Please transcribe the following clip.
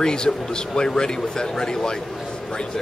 It will display ready with that ready light right there.